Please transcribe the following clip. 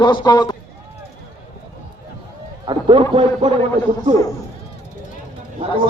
తోసుకోవద్దు. అటు తూర్పు వైపు కూడా ఉన్న చుట్టూ.